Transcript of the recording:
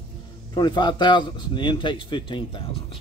25 thousandths, and the intake's 15 thousandths.